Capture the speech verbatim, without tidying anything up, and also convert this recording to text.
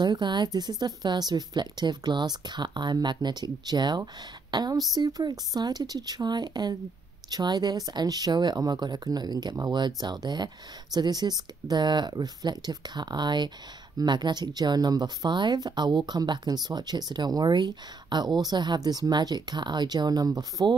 So guys, this is the first reflective glass cat eye magnetic gel, and I'm super excited to try and try this and show it. Oh my god, I could not even get my words out there. So this is the reflective cat eye magnetic gel number five. I will come back and swatch it, so don't worry. I also have this magic cat eye gel number four.